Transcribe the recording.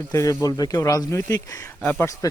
থেকে বলবে, কেউ রাজনৈতিক।